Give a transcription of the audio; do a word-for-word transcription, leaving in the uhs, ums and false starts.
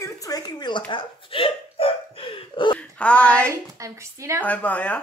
It's making me laugh. Hi. I'm Christina. I'm Maya.